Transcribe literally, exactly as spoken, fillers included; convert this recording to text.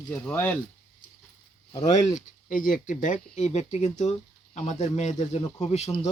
যে royal royal এই যে একটি ব্যাগ, এই ব্যাগটি কিন্তু আমাদের মেয়েদের জন্য খুবই সুন্দর।